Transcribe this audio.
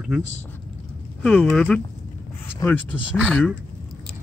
Hello, Evan. Nice to see you.